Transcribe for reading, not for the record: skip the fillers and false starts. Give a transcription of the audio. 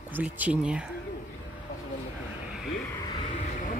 Увлечение.